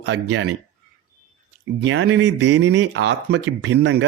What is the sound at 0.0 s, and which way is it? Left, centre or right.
Speech, right.